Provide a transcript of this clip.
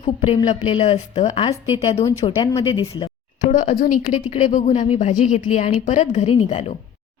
खूप प्रेम लपलेलं असतं. आज ते त्या दोन छोट्यांमध्ये दिसलं. थोडं अजून इकडे तिकडे बघून आम्ही भाजी घेतली आणि परत घरी निघालो.